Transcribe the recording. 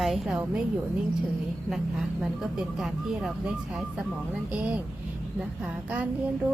เราไม่อยู่นิ่งเฉยนะคะ มันก็เป็นการที่เราได้ใช้สมองนั่นเองนะคะ การเรียนรู้